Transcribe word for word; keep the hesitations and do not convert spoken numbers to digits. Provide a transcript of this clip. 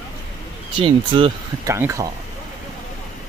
禁止赶考。